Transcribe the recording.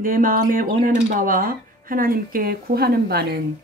내 마음에 원하는 바와 하나님께 구하는 바는.